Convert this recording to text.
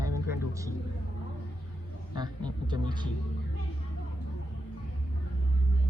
ให้เพื่อนๆดูขีด นะนี่มันจะมีขีด